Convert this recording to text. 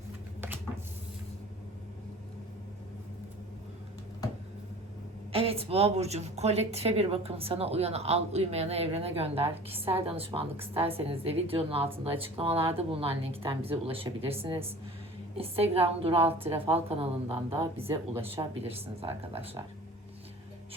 Evet Boğa burcum, kolektife bir bakım, sana uyanı al, uymayanı evrene gönder. Kişisel danışmanlık isterseniz de videonun altında açıklamalarda bulunan linkten bize ulaşabilirsiniz. Instagram Duru_Fal kanalından da bize ulaşabilirsiniz arkadaşlar.